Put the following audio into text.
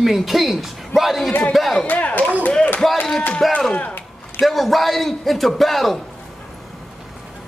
Mean kings riding into battle. Riding into battle. They were riding into battle.